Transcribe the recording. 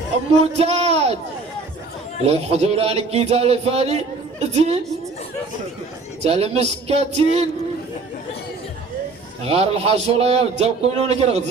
Mmutat. Luḥ-d ula nekki talfalitin, talmeckatin. Ɣar lḥaṣula ya bda kunun kra.